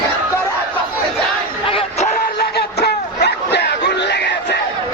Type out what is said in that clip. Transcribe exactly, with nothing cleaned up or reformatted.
লেগেছে রে লেগেছে, রক্তে আগুন লেগেছে।